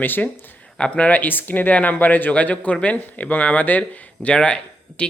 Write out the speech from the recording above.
Machine. আপনারা স্ক্রিনে দেওয়া নাম্বারে যোগাযোগ করবেন এবং আমাদের যারা।